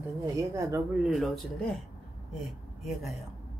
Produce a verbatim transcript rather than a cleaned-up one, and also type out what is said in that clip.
얘가 러블리 로즈인데, 예, 얘가요.